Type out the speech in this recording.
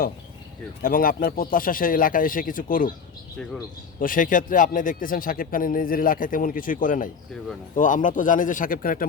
এবং আপনার প্রত্যাশা সে এলাকায় এসে কিছু করুক। তো সেই ক্ষেত্রে আপনি দেখতেছেন শাকিব খান নিজের এলাকায় তেমন কিছুই করে নাই। তো আমরা তো জানি যে শাকিব খান একটা